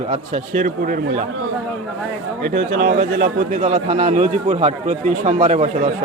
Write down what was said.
আচ্ছা, শেরপুরের মূলা। এটা হচ্ছে নওগাঁ জেলা পত্নীতলা থানা নজিপুর হাট, প্রতি সোমবারে বসে দর্শক।